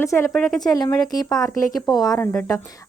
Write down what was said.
ചിലപ്പോഴൊക്കെ ചെല്ലുമ്പോഴൊക്കെ ഈ പാർക്കിലേക്ക് പോകാറുണ്ട് കേട്ടോ.